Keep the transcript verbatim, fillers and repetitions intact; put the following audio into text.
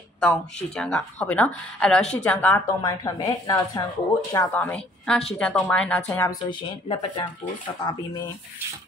သုံးရှေ့ခြမ်းကဟုတ်ပြီနော်။အဲ့တော့ရှေ့ခြမ်းကသုံးပိုင်းထွက်မယ်နောက်ခြမ်းကိုရသွားမယ်နော်။ရှေ့ခြမ်းသုံးပိုင်းနောက်ခြမ်းရပြီဆိုရင်လက်ပတ်တံကိုဆက်သွားပေးမယ်။